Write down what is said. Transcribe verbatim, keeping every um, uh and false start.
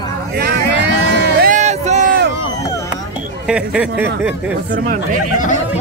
¡Eso! Es su mamá, es su hermana.